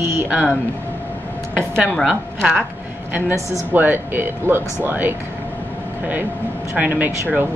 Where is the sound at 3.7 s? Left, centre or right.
Right.